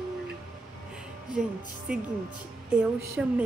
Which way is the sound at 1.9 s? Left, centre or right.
Centre.